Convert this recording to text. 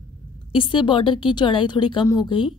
इससे बॉर्डर की चौड़ाई थोड़ी कम हो गई।